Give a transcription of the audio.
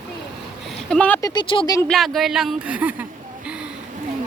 Yung mga pipitsuging vlogger lang.